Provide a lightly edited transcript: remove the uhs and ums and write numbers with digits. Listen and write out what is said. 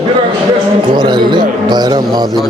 Koreli Bayram abi.